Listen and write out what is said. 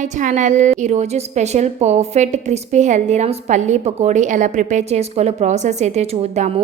Channel. ఈరోజు special perfect crispy Haldiram's పల్లీ పకోడీ ఎలా ప్రిపేర్ చేసుకోవాలో ప్రాసెస్ అయితే చూద్దాము.